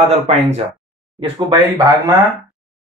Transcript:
बादल पाइन्छ। यसको बाहिरी भागमा।